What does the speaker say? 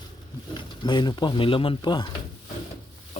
May ano pa, may laman pa.